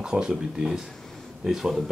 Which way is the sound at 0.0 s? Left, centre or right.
Centre.